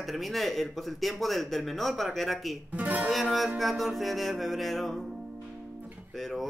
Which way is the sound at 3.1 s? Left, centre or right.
Centre.